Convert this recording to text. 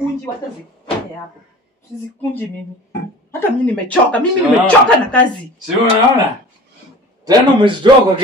Kunji wacha zikae hapo. Sizikunji mimi. Hata mimi nimechoka, mimi nimechoka na kazi. Si unaona? Tena umezitoa kwa.